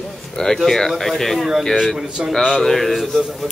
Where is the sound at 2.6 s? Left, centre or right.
Centre.